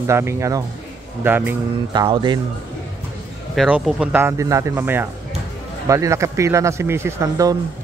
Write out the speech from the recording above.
Ang daming ano, ang daming tao din. Pero pupuntahan din natin mamaya. Bali nakapila na si Mrs. nandun.